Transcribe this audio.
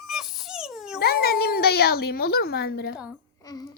Nesin ya? Ben de Nimda'yı alayım, olur mu Almira? Tamam.